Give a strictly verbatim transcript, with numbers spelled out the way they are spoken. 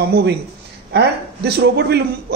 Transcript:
moving, and this robot will